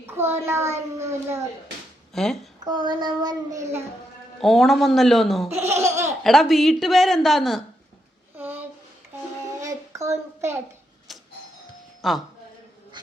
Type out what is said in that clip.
കോണ വന്നല്ലോ. ഏ? കോണ വന്നില്ല. ഓണം വന്നല്ലോന്നോ? എടാ, വീട്ടുപേരെന്താന്ന്? കോൺപേട്ട്. ആ.